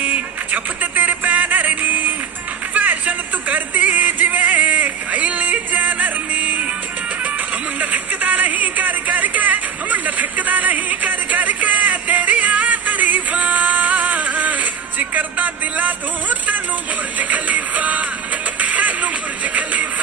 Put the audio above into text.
چھپدے تیرے بینر نی، فیشن توں کردی جیویں کائلی جینر نی۔ منڈا تھکدا نہیں کر کر کے، منڈا تھکدا نہیں کر کر کے تیریاں تعریفاں۔ جی کردا دلاں توں تینوں برج خلیفہ، تینوں برج خلیفہ۔